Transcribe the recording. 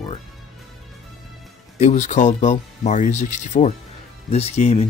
It was called, well, Mario 64. This game